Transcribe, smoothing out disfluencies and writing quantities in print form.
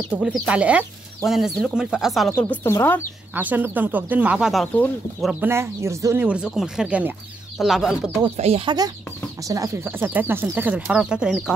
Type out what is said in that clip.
اكتبوا لي في التعليقات وأنا انزل لكم الفقاسه على طول باستمرار عشان نفضل متواجدين مع بعض على طول، وربنا يرزقني ويرزقكم الخير جميعا. طلع بقى البيض دوت في اي حاجة عشان اقفل الفقاسه بتاعتنا عشان تاخد الحرارة بتاعتها، لأن.